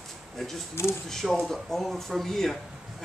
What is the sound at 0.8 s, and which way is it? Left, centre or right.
Speech, left.